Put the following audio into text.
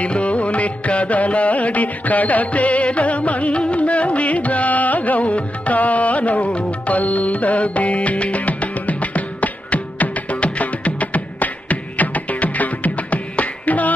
లోని కదలాడి కడతేరమన్న విరాగం తానం పల్లవి.